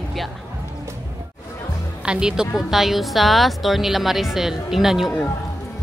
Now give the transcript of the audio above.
Andito po tayo sa store nila Maricel. Tingnan nyo oh.